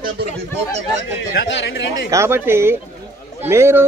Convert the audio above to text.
కాబట్టి మీరు.